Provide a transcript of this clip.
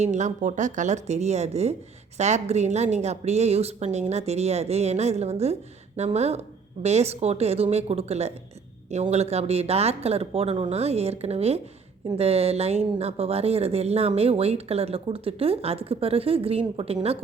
க்ரீன்லாம் போட்டால் கலர் தெரியாது. சாப் க்ரீன்லாம் நீங்கள் அப்படியே யூஸ் பண்ணிங்கன்னா தெரியாது. ஏன்னா இதில் வந்து நம்ம பேஸ் கோட்டு எதுவுமே கொடுக்கல. உங்களுக்கு அப்படி டார்க் கலர் போடணுன்னா ஏற்கனவே இந்த லைன் அப்போ வரைகிறது எல்லாமே ஒயிட் கலரில் கொடுத்துட்டு அதுக்கு பிறகு க்ரீன் போட்டிங்கன்னா.